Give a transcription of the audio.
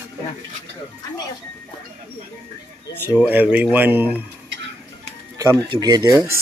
So everyone come together.